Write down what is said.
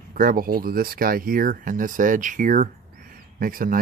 Grab a hold of this guy here and this edge here. Makes a nice